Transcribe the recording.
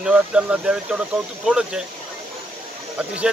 धन्यवाद त्यांना द्यावे तेवढं कौतुक थोडंच आहे. अतिशय.